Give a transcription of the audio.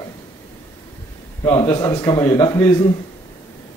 Ja, das alles kann man hier nachlesen.